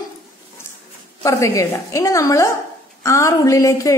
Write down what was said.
പുറത്തേക്ക് എഴുതാം. ഇനി നമ്മൾ 6 ഉള്ളിലേക്ക്.